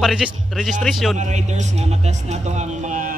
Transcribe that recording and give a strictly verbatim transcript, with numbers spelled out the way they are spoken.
Pa-registration. Mga riders nga matest nato ang mga.